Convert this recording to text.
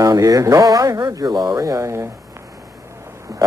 Here. No, I heard you, Lowry. I